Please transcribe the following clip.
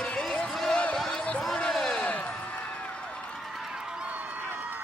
Is good by the Spartans.